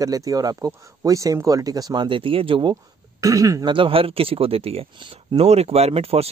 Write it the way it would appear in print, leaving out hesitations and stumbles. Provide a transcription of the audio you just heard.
कर लेती है और आपको वही सेम क्वालिटी का सामान देती है जो वो मतलब हर किसी को देती है। No requirement for.